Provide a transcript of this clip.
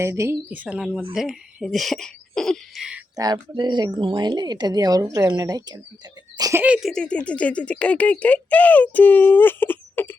দিই বিছানার মধ্যে, এই যে। তারপরে সে ঘুমাইলে এটা দিয়ে আবার উপরে এমনি ডাইকা দিতে। এই কই কই কই, এই যে।